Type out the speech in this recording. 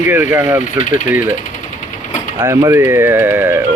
எங்கே இருக்காங்க அப்படின்னு சொல்லிட்டு தெரியல. அது மாதிரி.